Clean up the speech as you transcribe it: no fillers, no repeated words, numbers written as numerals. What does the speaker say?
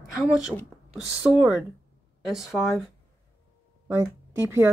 How much sword is 5? Like, DPS.